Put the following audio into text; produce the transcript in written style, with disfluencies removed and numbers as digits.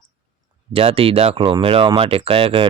જાતિ દાખલો મેળવવા માટે કયા કયા